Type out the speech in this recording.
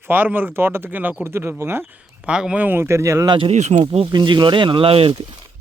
ஃபார்மருக்கு தோட்டத்துக்கு நான் கொடுத்துட்டு இருப்பேங்க. பார்க்கும்போது உங்களுக்கு தெரிஞ்ச எல்லா செடியும் சும்மா பூ பிஞ்சுகளோடய நல்லாவே இருக்குது.